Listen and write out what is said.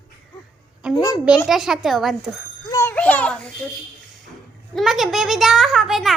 এমনি বেল্টের সাথেও বাঁধতো। তোমাকে বেবি দেওয়া হবে না।